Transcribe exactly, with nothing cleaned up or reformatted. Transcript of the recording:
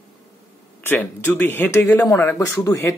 Train. যদি হেঁটে গেলে মনে রাখবে শুধু হেঁটে।